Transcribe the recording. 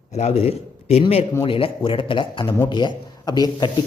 அதாவது தென்மேற்கு மூலையில் ஒரு இடத்துல அந்த மூட்டையை அப்படியே கட்டி.